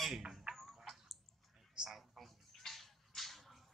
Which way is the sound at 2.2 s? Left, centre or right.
Centre.